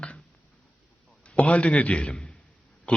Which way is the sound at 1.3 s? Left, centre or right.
Left.